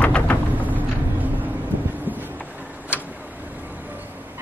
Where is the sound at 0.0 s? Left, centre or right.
Centre.